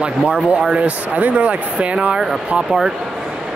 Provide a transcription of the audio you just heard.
Like Marvel artists. I think they're like fan art or pop art.